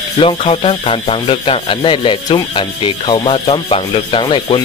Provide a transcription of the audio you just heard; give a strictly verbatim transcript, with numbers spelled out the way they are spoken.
ลองเข้าตั้งการปังเลือกตั้งอันในแหละจุ่มอันเตเข้ามาจ้อมปังเลือกตั้งในกวน